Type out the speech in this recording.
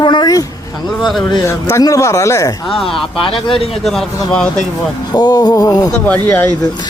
പോണ വഴി തങ്ങൾപാറ എവിടെയാ? തങ്ങൾപാറ അല്ലേ? ആ പാരാഗ്ലൈഡിംഗ് ഒക്കെ നടക്കുന്ന ഭാഗത്തേക്ക് പോകാൻ ഓഹോ, വഴിയായത്.